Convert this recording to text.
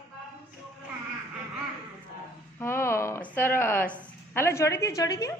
હા, સરસ. હાલો, જોડી દો, જોડી દો.